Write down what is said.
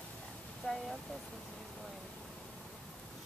Dianthus is usually.